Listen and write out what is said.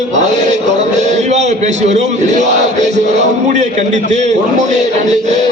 அதனைத் தொடர்ந்து இழிவாக பேசி வரும் பொன்முடியை கண்டித்து.